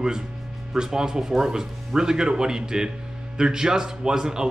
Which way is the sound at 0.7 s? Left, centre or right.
Right.